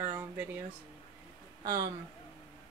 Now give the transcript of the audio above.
Our own videos.